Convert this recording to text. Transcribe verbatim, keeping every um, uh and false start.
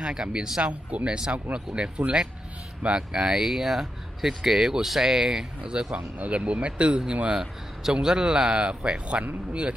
Hai cảm biến sau, cụm đèn sau cũng là cụm đèn full led. Và cái thiết kế của xe rơi khoảng gần bốn mét tư nhưng mà trông rất là khỏe khoắn cũng như là.